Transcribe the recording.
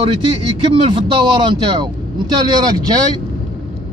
يكمل في الدوران تاعو. انت اللي راك جاي.